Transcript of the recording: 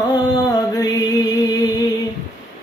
गई।